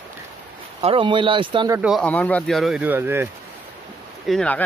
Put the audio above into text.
Aro moi la standard to aman pra dia aro etu ase. Eni laga.